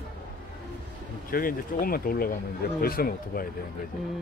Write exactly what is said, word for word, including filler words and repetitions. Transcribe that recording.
저기 이제 조금만 더 올라가면 이제 음. 벌써는 오토바이 되는 거지. 음.